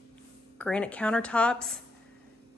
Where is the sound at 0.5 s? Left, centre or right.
Centre.